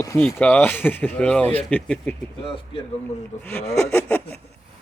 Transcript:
Lotnika robi. Teraz pierdol możesz dostać.